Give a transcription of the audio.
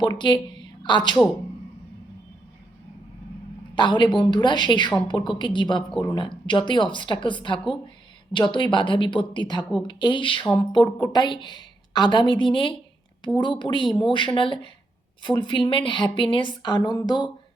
সম্পর্কে আছো, তাহলে বন্ধুরা সেই সম্পর্ককে গিভ আপ করো না। যতই অবস্টাকলস থাকুক, যতই বাধা বিপত্তি থাকুক, এই সম্পর্কটাই আগামী দিনে পুরোপুরি emotional fulfilment, happiness, আনন্দ।